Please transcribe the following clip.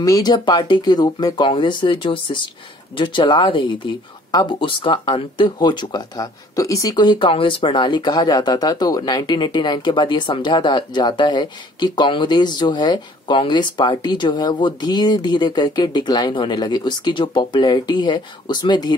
Major party के रूप में कांग्रेस जो चला रही थी, अब उसका अंत हो चुका था। तो इसी को ही कांग्रेस प्रणाली कहा जाता था। तो 1989 के बाद ये समझा जाता है कि कांग्रेस जो है, कांग्रेस पार्टी जो है वो धीरे धीरे करके डिक्लाइन होने लगी, उसकी जो पॉपुलैरिटी है उसमें धीरे।